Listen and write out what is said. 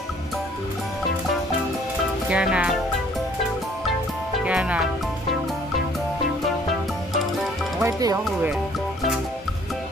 Kiana. Kiana. Okay ito yung uwi.